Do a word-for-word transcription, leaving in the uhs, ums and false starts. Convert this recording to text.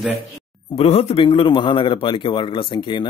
ಇದೆ. ಬೃಹತ್ ಬೆಂಗಳೂರು ಮಹಾನಗರ ಪಾಲಿಕೆ ವಾರ್ಡ್ಗಳ ಸಂಖ್ಯೆಯನ್ನು.